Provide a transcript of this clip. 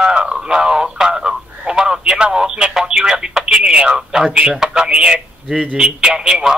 उसका उम्र होती है ना, वो उसमें पहुंची हुई, अभी पक्की नहीं है उसका। अच्छा। पक्का नहीं है। जी जी। क्या नहीं हुआ।